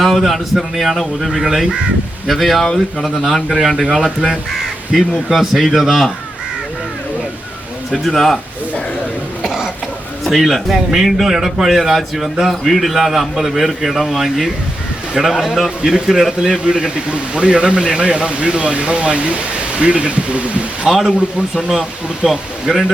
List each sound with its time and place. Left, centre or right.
0.0 s a man's voice: centre
4.9 s a man's voice: centre
8.0 s a man's voice: centre
9.4 s cough: centre
10.2 s a man's voice: centre
15.8 s a man's voice: centre
16.6 s speech: right
20.8 s a man's voice: centre